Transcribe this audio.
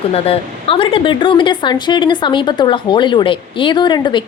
അവരുടെ ബെഡ്റൂമിന്റെ സൺഷെയ്ഡിന് സമീപത്തുള്ള ഹാളിലൂടെ ഏതോ രണ്ട്